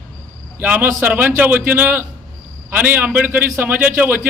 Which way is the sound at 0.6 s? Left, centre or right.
Centre.